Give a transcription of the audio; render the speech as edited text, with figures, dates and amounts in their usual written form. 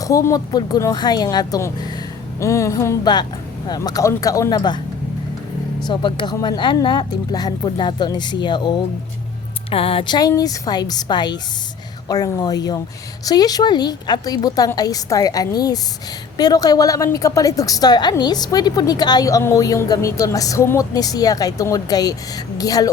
Humot pud kunohay ang atong humba. Makaon-kaon na ba? So pagkahuman ana, timplahan pud nato ni siya og Chinese five spice or ngoyong. So usually ato ibutang ay star anise. Pero kay wala man mi kapalit og star anise, pwede pud ni kaayo ang ngoyong gamiton. Mas humot ni siya kay tungod kay gihalo.